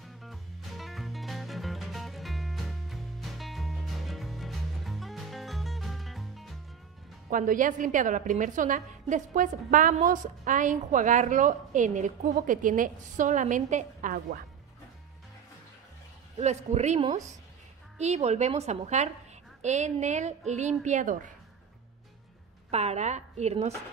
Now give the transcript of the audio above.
Cuando ya has limpiado la primera zona, después vamos a enjuagarlo en el cubo que tiene solamente agua. Lo escurrimos y volvemos a mojar en el limpiador para irnos.